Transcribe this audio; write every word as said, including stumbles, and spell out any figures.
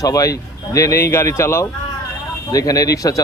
সবাই জেনেই গাড়ি চালাও, যেখানে রিক্সা।